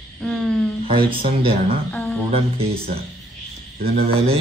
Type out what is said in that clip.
ഹൈറ്റ്സന്റെ ആണ്, wooden case. ഇതിന്റെ വില.